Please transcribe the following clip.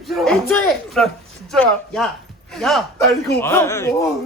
애초에 나 진짜 야, 야. 나 이거 아니, 없어.